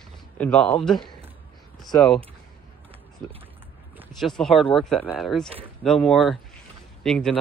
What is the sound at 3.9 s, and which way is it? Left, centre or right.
Speech, centre.